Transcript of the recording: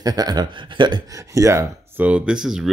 Yeah, so this is